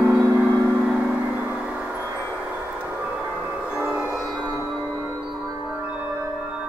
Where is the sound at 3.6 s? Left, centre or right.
Centre.